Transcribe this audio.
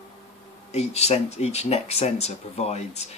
Each next sensor provides